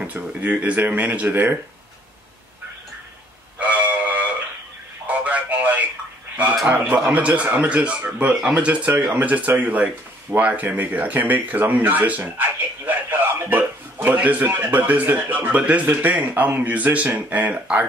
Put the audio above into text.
To? Is there a manager there? Call back in like 5 But I'ma just tell you like why I can't make it. I can't make it because I'm a musician. I can't. You gotta tell. But there's the thing. I'm a musician and I